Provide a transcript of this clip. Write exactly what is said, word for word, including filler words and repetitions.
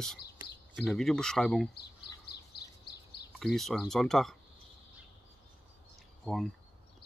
In der Videobeschreibung. Genießt euren Sonntag und